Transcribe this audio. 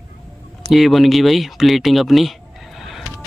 ये बन गई भाई प्लेटिंग अपनी।